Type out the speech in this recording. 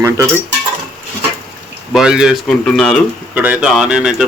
ఏమంటారు, బాయిల్ చేసుకుంటున్నారు. ఇక్కడైతే ఆనియన్ అయితే.